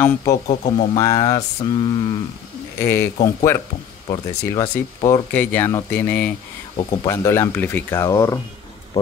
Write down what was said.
Un poco como más con cuerpo, por decirlo así, porque ya no tiene ocupando el amplificador.